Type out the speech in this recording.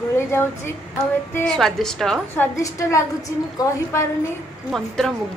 ଘୋଳି ଯାଉଛି ଆଉ ଏତେ ସ୍ୱାଦିଷ୍ଟ ସ୍ୱାଦିଷ୍ଟ ଲାଗୁଛି, ମୁଁ କହିପାରୁନି। ମନ୍ତ୍ରମୁଗ୍ଧ।